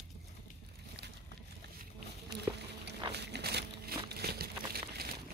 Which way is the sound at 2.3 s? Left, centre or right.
Right.